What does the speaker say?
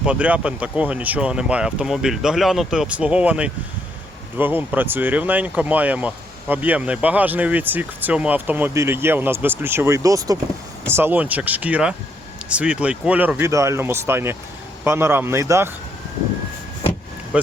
Подряпин, такого нічого немає. Автомобіль доглянутий, обслугований, двигун працює рівненько. Маємо об'ємний багажний відсік в цьому автомобілі. Є у нас безключовий доступ, салончик шкіра, світлий колір в ідеальному стані, панорамний дах.